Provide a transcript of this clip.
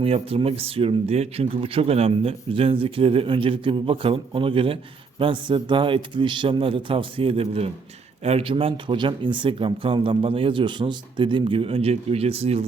Yaptırmak istiyorum diye. Çünkü bu çok önemli. Üzerinizdekileri öncelikle bir bakalım. Ona göre ben size daha etkili işlemler de tavsiye edebilirim. Ercüment Hocam Instagram kanalından bana yazıyorsunuz. Dediğim gibi öncelikle ücretsiz yıldız